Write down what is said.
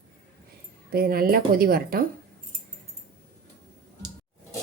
இப்போ இது நல்லா கொதி வரட்டும்.